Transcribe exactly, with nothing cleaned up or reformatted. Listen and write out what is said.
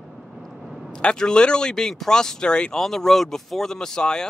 After literally being prostrate on the road before the Messiah,